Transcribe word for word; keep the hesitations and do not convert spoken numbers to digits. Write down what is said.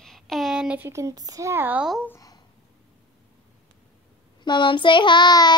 And if you can tell, my mom say hi.